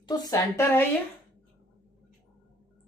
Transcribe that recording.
तो सेंटर है ये।